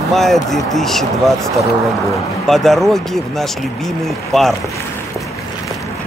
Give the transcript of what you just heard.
Мая 2022 года. По дороге в наш любимый парк.